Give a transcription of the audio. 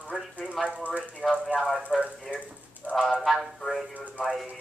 Rishby, Michael Rishby helped me out my first year. Ninth grade, he was my